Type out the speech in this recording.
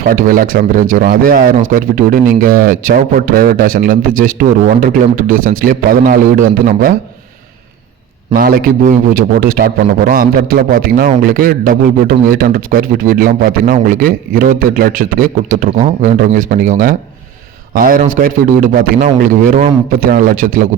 45 லேக்ஸ் அந்த ரேஞ்ச் வரும். அதே 1000 ஸ்கொயர் ஃபீட் வீடு நீங்கள் செவ்பட் ரயில்வே ஸ்டேஷன்லேருந்து ஜஸ்ட் ஒரு 1.5 கிலோமீட்டர் டிஸ்டன்ஸ்லேயே 14 வீடு வந்து நம்ம நாளைக்கு பூமி பூஜை போட்டு ஸ்டார்ட் பண்ண போகிறோம். அந்த இடத்துல பார்த்தீங்கன்னா உங்களுக்கு double bedroom 800 square feet வீடுலாம் பார்த்தீங்கன்னா உங்களுக்கு 28 லட்சத்துக்கு கொடுத்துட்ருக்கோம். வேண்டவங்க யூஸ் பண்ணிக்கோங்க. 1000 ஸ்கொயர் ஃபீட் வீடு பார்த்தீங்கன்னா உங்களுக்கு வெறும் 34 லட்சத்தில்.